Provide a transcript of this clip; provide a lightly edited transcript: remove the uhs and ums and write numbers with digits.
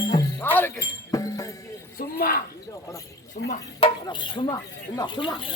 யாருக்கு? சும்மா சும்மா சும்மா சும்மா.